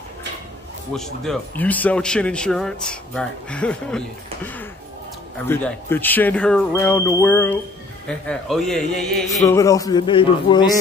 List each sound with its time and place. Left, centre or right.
0.9 s a man's voice: centre
5.5 s a man's voice: centre